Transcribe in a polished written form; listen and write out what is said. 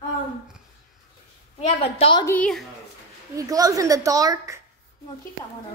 We have a doggy. He glows in the dark. I'm gonna keep that one.